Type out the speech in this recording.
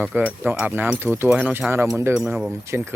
เราก็ต้องอาบน้ำถูตัวให้น้องช้างเราเหมือนเดิมนะครับผมเช่นเคย